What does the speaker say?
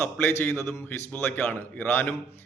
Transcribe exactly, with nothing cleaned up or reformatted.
Supply ചെയ്യുന്നതും ഹിസ്ബുള്ളയ്ക്കാണ്. ഇറാനും.